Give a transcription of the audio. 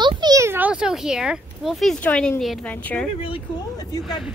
Wolfie is also here. Wolfie's joining the adventure. It'd be really cool if you got.